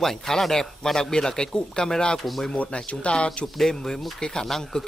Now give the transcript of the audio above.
Ảnh khá là đẹp và đặc biệt là cái cụm camera của 11 này, chúng ta chụp đêm với một cái khả năng cực.